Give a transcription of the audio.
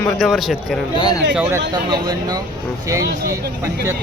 Number द्या बरं शेतकऱ्यांना. 74998675.